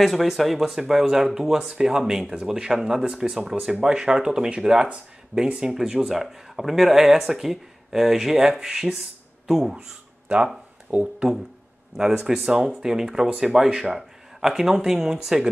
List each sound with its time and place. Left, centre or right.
0.0 s speech: centre
8.5 s speech: right
8.7 s speech: centre
12.0 s speech: centre